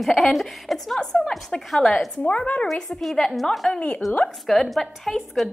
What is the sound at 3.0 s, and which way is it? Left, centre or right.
A woman's voice, centre.